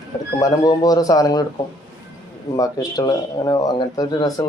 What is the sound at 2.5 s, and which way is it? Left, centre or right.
Speech, centre.